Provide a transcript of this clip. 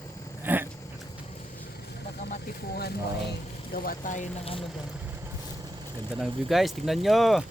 Baka matipuhan mo eh. Gawa tayo ng ano doon. Ganda ng view, guys, tignan nyo.